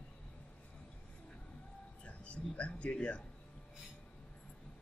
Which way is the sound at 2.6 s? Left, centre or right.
Left.